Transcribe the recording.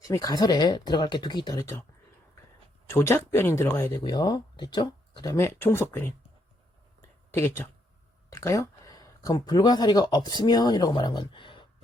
선생님이 가설에 들어갈 게 두 개 있다 그랬죠. 조작변인 들어가야 되고요. 됐죠? 그 다음에 종속변인. 되겠죠? 될까요? 그럼 불가사리가 없으면 이라고 말한 건.